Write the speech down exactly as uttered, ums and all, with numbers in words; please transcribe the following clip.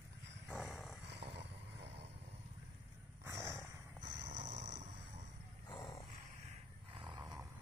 (no speech)